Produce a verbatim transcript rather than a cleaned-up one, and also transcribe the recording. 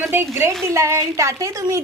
मध्ये great deal आहे आणि त्यातही तुम्ही.